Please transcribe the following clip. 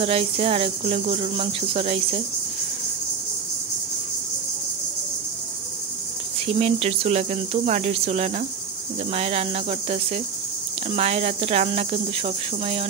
চড়াইছে, আর এক কুলে গরুর মাংস চড়াইছে। সিমেন্টের চুলা কিন্তু, মাটির চুলা না। যে মায়ের রান্না করতেছে। আর মায়ের হাতের রান্না কিন্তু সব সময়।